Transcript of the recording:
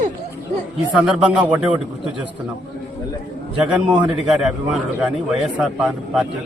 ఈ సందర్భంగా ఒకటే ఒకటి గుర్తు చేస్తున్నాం. జగన్మోహన్ రెడ్డి గారి అభిమానులు కానీ వైఎస్ఆర్ పార్టీ.